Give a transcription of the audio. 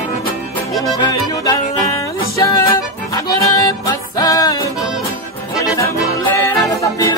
O velho da lancha agora é passado. Olha da mulherada tá.